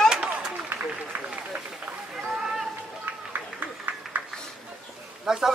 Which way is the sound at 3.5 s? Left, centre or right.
Right.